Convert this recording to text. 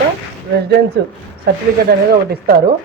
Residence certificate అనేది ఒకటి ఇస్తారు.